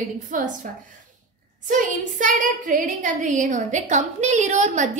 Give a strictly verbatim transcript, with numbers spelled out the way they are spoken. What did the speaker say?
First one. So insider trading ಅಂದರೆ ಏನು ಅಂದರೆ, ಕಂಪ್ನಿಲಿ ಇರೋರ್ ಮಧ್ಯೆ.